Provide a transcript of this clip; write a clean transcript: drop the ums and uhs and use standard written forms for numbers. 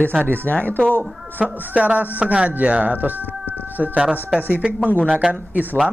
Sadisnya itu secara sengaja atau secara spesifik menggunakan Islam.